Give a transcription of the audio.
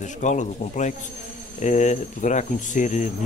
Da escola, do complexo, poderá conhecer.